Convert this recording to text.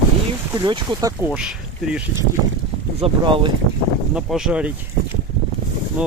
І в кульочку також трішечки забрали на пожарить. Ну,